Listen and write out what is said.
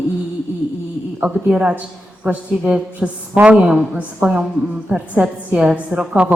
I odbierać właściwie przez swoją percepcję wzrokową.